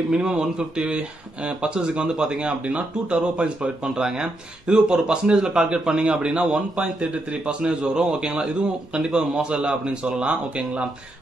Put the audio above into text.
Minimum 150 பர்ச்சேஸுக்கு வந்து பார்த்தீங்க அப்படின்னா 2 turbo points provide பண்ணுறாங்க. இது இப்போ ஒரு பர்சன்டேஜில் கால்குலேட் பண்ணீங்க அப்படின்னா 1.33% வரும், ஓகேங்களா. இதுவும் கண்டிப்பாக மோசம் இல்லை அப்படின்னு சொல்லலாம், ஓகேங்களா.